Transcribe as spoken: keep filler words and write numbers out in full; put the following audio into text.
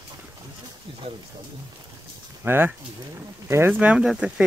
Vocês fizeram isso ali, né? É? Eles mesmo devem ter feito.